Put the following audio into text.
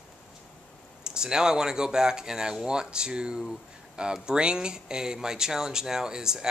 So now I want to go back and I want to bring my challenge now is